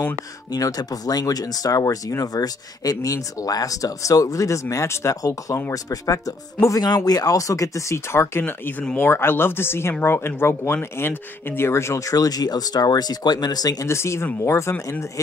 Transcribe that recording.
own, you know, type of language in Star Wars universe, it means last of. So it really does match that whole Clone Wars perspective. Moving on, we also get to see Tarkin even more. I love to see him in Rogue One and in the original trilogy of Star Wars. He's quite menacing, and to see even more of him in